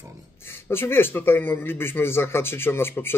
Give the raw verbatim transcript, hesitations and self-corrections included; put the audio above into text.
Znaczy wiesz, tutaj moglibyśmy zahaczyć o nasz poprzedni